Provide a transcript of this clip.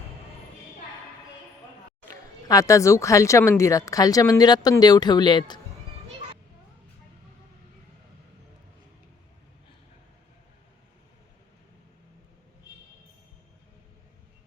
आता जाऊ खालच्या मंदिरात. खालच्या मंदिरात पण देव ठेवले आहेत.